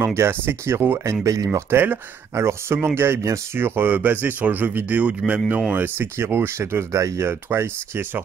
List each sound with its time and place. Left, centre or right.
0.0 s speech: right
1.2 s speech: right
1.7 s speech: right
2.3 s speech: right
6.9 s speech: right
7.2 s speech: right